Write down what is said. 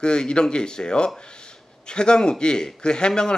이런 게 있어요. 최강욱이 그 해명을